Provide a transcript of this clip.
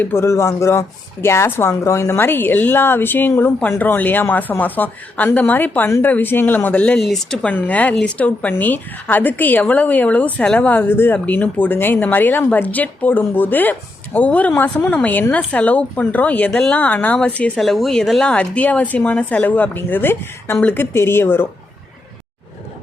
பொருள் வாங்குகிறோம், கேஸ் வாங்குகிறோம், இந்த மாதிரி எல்லா விஷயங்களும் பண்ணுறோம் இல்லையா மாதம் மாதம். அந்த மாதிரி பண்ணுற விஷயங்களை முதல்ல லிஸ்ட்டு பண்ணுங்கள். லிஸ்ட் அவுட் பண்ணி அதுக்கு எவ்வளவு எவ்வளவு செலவாகுது அப்படின்னு போடுங்க. இந்த மாதிரியெல்லாம் பட்ஜெட் போடும்போது ஒவ்வொரு மாதமும் நம்ம என்ன செலவு பண்ணுறோம், எதெல்லாம் அனாவசிய செலவு, எதெல்லாம் அத்தியாவசியமான செலவு அப்படிங்கிறது நம்மளுக்கு தெரிய வரும்.